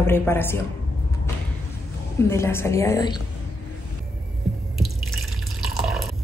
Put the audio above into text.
Preparación de la salida de hoy.